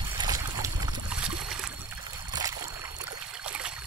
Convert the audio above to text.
(no speech)